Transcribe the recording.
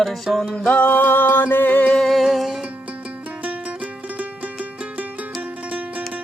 সন্ধানে।